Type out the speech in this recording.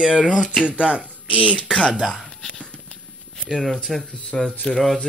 Je rođendan ikada. Jer očekujem sledeći rođendan.